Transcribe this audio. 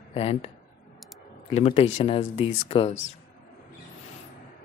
and limitation as these curves.